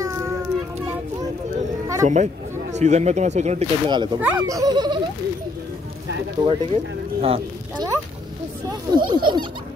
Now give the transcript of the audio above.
सोम भाई सीजन में तो मैं सोच रहा हूँ टिकट लगा लेता हूँ। कुत्तों का टिकट? हाँ।